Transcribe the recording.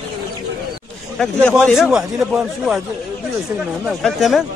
شحال قلت لي اخواني؟ شي واحد الا بغا شي واحد 120 مهما. شحال الثمن؟